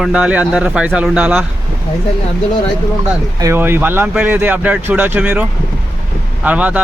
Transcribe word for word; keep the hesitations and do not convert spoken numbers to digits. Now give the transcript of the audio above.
ఉండాలి, అందరు పైసలు ఉండాలా? పైసలు అందులో రైతులు ఉండాలి. అయ్యో, ఈ వల్లంపల్లి ఇది అప్డేట్ చూడొచ్చు మీరు. తర్వాత.